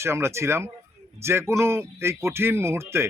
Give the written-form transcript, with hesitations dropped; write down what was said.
আমরা ছিলাম। যে কোনো এই কঠিন মুহূর্তে।